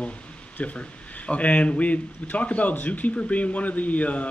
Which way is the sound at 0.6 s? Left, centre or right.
Left.